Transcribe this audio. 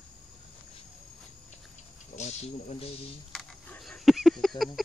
Tak mati pun nak pandai dia. Ikan ni.